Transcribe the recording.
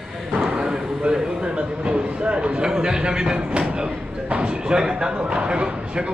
El matrimonio igualitario. Ya me. Ya.